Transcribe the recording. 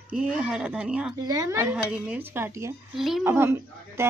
ये हरा धनिया और हरी मिर्च काटी है। अब हम।